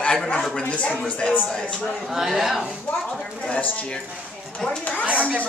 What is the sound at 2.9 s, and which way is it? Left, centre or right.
Speech, left.